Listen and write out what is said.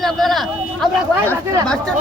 আপনারা আমরা।